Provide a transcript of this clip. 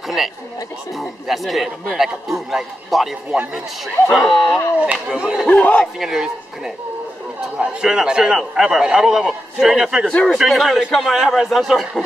Connect. Boom, that's good. Like a boom, like body of one ministry. Thank you very much. Next thing you're gonna do is connect. Too high. Straighten up, straighten up. Eyebrow, eyebrow level. Straighten your fingers. Straighten your fingers. They cut my eyebrows, I'm sorry.